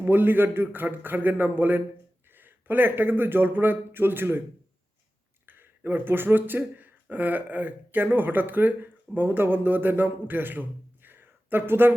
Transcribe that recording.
মল্লিকার্জুন খাড়গের নাম বলেন। ফলে একটা কিন্তু জল্পনা চলছিলই। এবার প্রশ্ন হচ্ছে, কেন হঠাৎ করে মমতা বন্দ্যোপাধ্যায়ের নাম উঠে আসলো? তার প্রধান